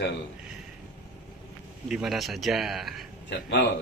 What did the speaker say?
Di mana saja. Jadwal.